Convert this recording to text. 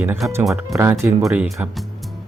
นะครับ จังหวัดปราจีนบุรีครับ